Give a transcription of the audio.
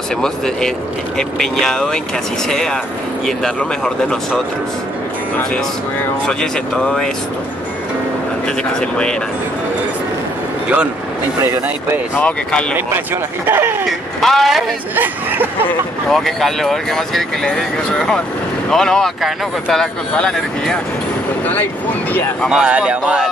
Hemos empeñado en que así sea y en dar lo mejor de nosotros. Entonces, sóyese todo esto antes de que se muera. John, me impresiona ahí, pues. No, qué calor. Me impresiona. Ay. No, qué calor, ¿qué más quiere que le diga? No, no, acá no, con toda la energía. Con toda la infundia. Vamos a darle, vamos a darle.